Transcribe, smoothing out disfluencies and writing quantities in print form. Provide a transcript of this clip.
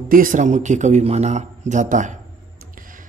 तीसरा मुख्य कवि माना जाता है।